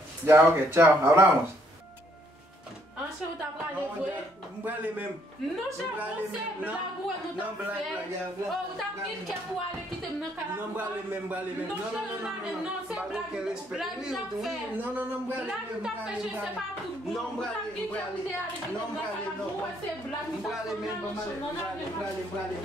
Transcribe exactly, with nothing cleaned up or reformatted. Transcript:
Ya, ok, chao, hablamos. An cheri, ou ta prale vre? M prale menm. Non cheri, bon se blag ou wè nou t ap fè. Oh, ou t ap gen kè pou ale kite m nan kay la. Non, m prale menm, m prale menm. Non cheri, non, non, se blag, blag m t ap fè. Non, non, non, m prale menm. Blag m t ap fè cheri, se pa tout bon. Non, m prale, m prale. Non, m prale, non. Ou wè se blag m t ap fè. M prale menm, m prale, m prale, m prale.